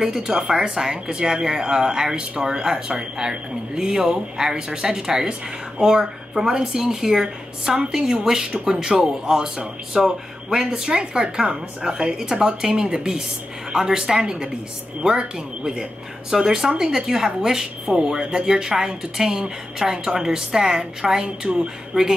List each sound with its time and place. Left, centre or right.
0.0 s speech: centre